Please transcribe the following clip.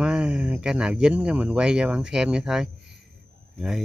Cái nào dính cái mình quay cho bạn xem vậy thôi. Rồi.